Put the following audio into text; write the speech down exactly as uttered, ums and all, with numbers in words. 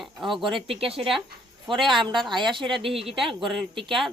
ও ঘরের থেকে সেরা পরে আমরা আয়া সেরা দেখি কিতা ঘরের থেকে।